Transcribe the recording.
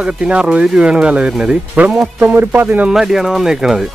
ഭാഗത്തിന് 60 രൂപയാണ് വില വരുന്നത്. ഇവിടെ മൊത്തം ഒരു 11 അടിയാണ് വന്നേക്കണത്.